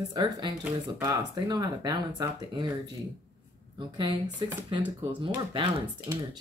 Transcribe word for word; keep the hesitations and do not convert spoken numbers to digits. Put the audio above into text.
This Earth Angel is a boss. They know how to balance out the energy. Okay, Six of Pentacles, more balanced energy.